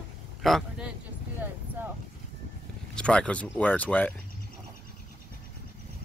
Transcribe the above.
Huh? Or did it just do that itself? It's probably because where it's wet.